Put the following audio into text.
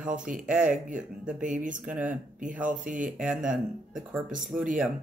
Healthy egg, the baby's going to be healthy, and then the corpus luteum.